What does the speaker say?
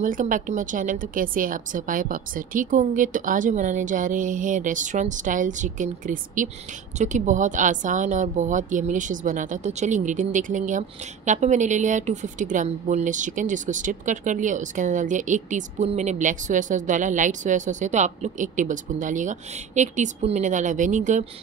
Welcome back to my channel. तो कैसे हैं आप सब? आए आप सब ठीक होंगे। तो आज हम बनाने जा रहे हैं restaurant style chicken crispy, जो कि बहुत आसान और बहुत यमीलिशियस बनाता। तो चलिए इंग्रेडिएंट देख लेंगे हम। यहाँ पे मैंने ले लिया है 250 ग्राम बोनलेस चिकन, जिसको स्ट्रिप कट कर लिया। उसके अंदर डाल दिया 1 टीस्पून मैंने black soya sauce डाला, light soya sauce है तो आप लोग 1 टेबल स्पून डालिएगा। 1 टीस्पून मैंने डाला विनेगर।